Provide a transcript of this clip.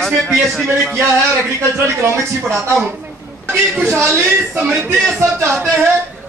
इसमें पीएचडी मैंने किया है और एग्रीकल्चरल इकोनॉमिक्स ही पढ़ाता हूँ। की खुशहाली, समृद्धि ये सब चाहते हैं।